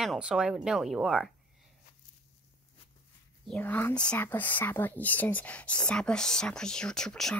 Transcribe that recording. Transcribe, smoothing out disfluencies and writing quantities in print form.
So I would know who you are. You're on Saba Saba Easton's Saba Saba YouTube channel.